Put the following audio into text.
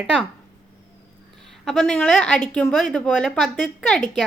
കേട്ടോ. അപ്പോൾ നിങ്ങൾ അടിക്കുമ്പോൾ ഇതുപോലെ പതുക്കെ അടിക്കുക.